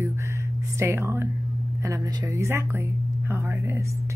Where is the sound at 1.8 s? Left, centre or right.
Right.